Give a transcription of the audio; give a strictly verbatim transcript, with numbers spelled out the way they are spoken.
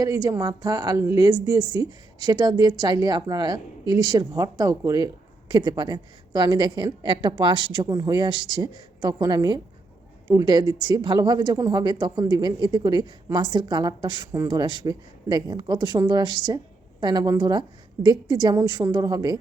এই যে মাথা আর লেজ দিয়েছি, সেটা দিয়ে চাইলে আপনারা ইলিশের ভর্তাও করে খেতে পারেন। তো আমি দেখেন একটা পাশ যখন হয়ে আসছে তখন আমি উল্টে দিচ্ছি। ভালোভাবে যখন হবে তখন দিবেন, এতে করে মাছের কালারটা সুন্দর আসবে। দেখেন কত সুন্দর আসছে, তাই না বন্ধুরা? দেখতে যেমন সুন্দর হবে।